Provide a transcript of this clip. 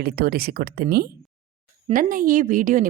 ತೋರಿಸಿಕೊಡ್ತೀನಿ. ನನ್ನ ಈ ವಿಡಿಯೋ.